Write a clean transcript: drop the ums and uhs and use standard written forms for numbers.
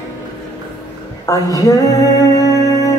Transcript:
Ayer.